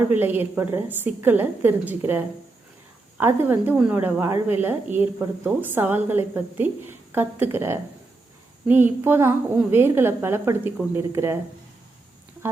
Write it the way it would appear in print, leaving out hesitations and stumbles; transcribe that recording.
வாழ்வில் ஏற்படுற சிக்கலை தெரிஞ்சுக்கிற. அது உன்னோட வாழ்வில் ஏற்படுத்தும் சவால்களை பற்றி கற்றுக்கிற. நீ இப்போதான் உன் வேர்களை பலப்படுத்தி கொண்டிருக்கிற.